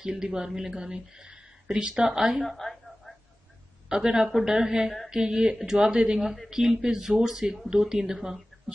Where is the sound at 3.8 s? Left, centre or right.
Centre.